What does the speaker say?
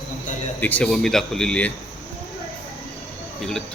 दीक्षाभूमी दाखवलेली आहे इकडे.